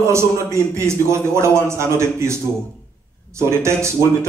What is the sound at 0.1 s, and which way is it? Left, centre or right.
A man's voice, right.